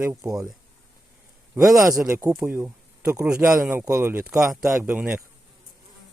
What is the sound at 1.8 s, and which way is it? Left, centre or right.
Speech, right.